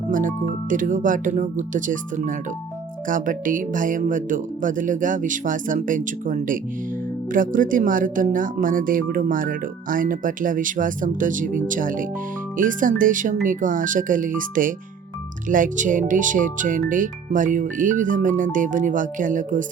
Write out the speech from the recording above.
మనకు తిరుగుబాటును గుర్తు చేస్తున్నాడు. కాబట్టి భయం వద్దు, బదులుగా విశ్వాసం పెంచుకోండి. ప్రకృతి మారుతున్నా మన దేవుడు మారడు. ఆయన పట్ల విశ్వాసంతో జీవించాలి. ఈ సందేశం మీకు ఆశ కలిగిస్తే లైక్ చేయండి, షేర్ చేయండి మరియు ఈ విధమైన దేవుని వాక్యాల కోసం.